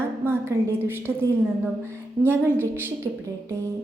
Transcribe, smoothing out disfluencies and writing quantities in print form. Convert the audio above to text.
ആത്മാക്കളുടെ ദുഷ്ടതയിൽ നിന്നും ഞങ്ങൾ രക്ഷിക്കപ്പെടട്ടെ.